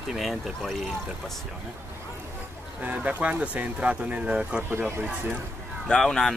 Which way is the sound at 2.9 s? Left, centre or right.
Centre.